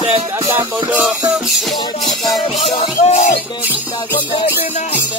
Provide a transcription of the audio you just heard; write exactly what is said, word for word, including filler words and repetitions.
Kaka kodo. Kaka kodo.